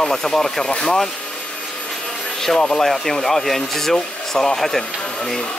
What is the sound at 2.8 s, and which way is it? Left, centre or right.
Speech, centre.